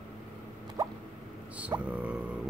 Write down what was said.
So.